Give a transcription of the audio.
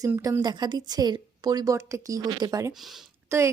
Symptom দেখা দিচ্ছে, এর পরিবর্তে কী হতে পারে। তো।